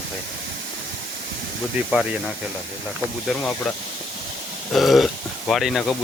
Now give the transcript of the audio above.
ભાઈ, બધી પારીએ નાખેલા છે. એટલે કબૂતરમાં આપણા વાડીના કબૂતર.